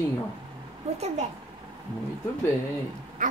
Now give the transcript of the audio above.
Ó. Muito bem. Muito bem.